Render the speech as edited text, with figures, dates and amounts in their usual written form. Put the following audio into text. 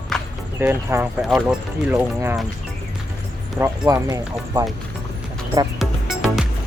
เดินทางไปเอารถที่โรงงาน เพราะว่าแม่เอาไปนะครับ